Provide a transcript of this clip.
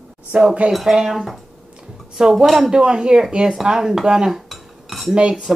So, okay, fam. So what I'm doing here is I'm gonna make some